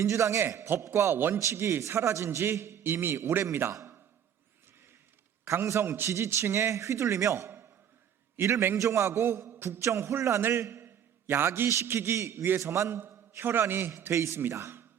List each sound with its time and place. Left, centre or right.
0.0 s a man's voice: right
1.1 s a man's voice: right
1.5 s a man's voice: right
3.7 s a man's voice: right
5.6 s a man's voice: right
9.0 s a man's voice: right
10.5 s a sound: right
11.9 s a man's voice: right
14.0 s a man's voice: right